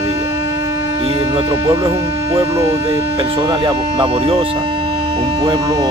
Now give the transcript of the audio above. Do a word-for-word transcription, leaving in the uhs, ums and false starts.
Y nuestro pueblo es un pueblo de personas laboriosas, un pueblo.